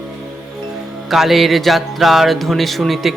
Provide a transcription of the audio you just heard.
কালের যাত্রার ধ্বনি শুনিতে।